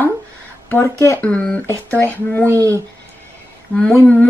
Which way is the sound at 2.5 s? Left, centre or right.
Right.